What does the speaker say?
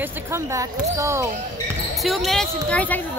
Here's the comeback. Let's go. 2 minutes and 30 seconds.